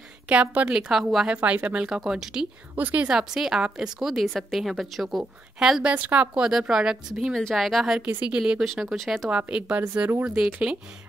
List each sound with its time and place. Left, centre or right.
0.3 s a woman's voice: centre
2.0 s a woman's voice: centre
2.7 s speech: right
3.1 s a woman's voice: centre
7.3 s a woman's voice: centre
8.6 s a woman's voice: centre
9.3 s a woman's voice: centre
10.2 s a woman's voice: centre